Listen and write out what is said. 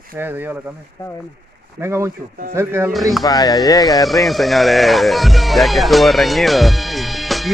Se lleva la camisa. Está bueno. Venga, Moncho, acérquese al ring. Vaya, llega el ring, señores. Ya que estuvo reñido.